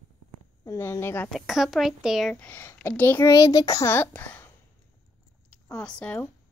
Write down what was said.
And then I got the cup right there. I decorated the cup also.